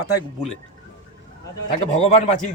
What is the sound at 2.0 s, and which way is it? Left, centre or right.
Speech, left.